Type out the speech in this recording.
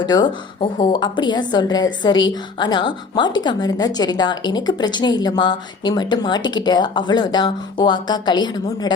ஓஹோ அப்படியா சொல்ற, சரி, ஆனா மாட்டிக்காம இருந்தா சரிதான், எனக்கு பிரச்சனை இல்லைம்மா, நீ மட்டும் மாட்டிக்கிட்ட அவ்வளோதான், உன் அக்கா கல்யாணமும்.